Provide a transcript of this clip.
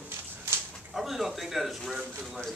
I really don't think that is rare because, like,